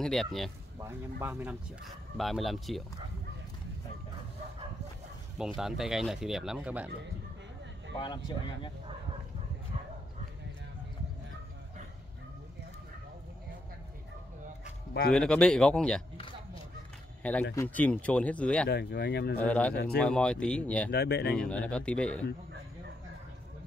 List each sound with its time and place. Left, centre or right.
0.0 s speech: centre
0.7 s speech: centre
5.6 s speech: centre
15.0 s speech: centre
17.2 s speech: centre
18.7 s speech: left
19.3 s speech: centre
19.7 s speech: left
20.0 s speech: centre
20.9 s speech: left
21.4 s speech: centre